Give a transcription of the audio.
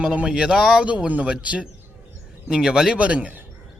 மரமோ ஏதாவது ஒன்று வச்சு நீங்கள் வழிபடுங்க.